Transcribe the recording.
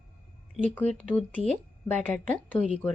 Liquid দুধ দিয়ে ব্যাটারটা তৈরি করে।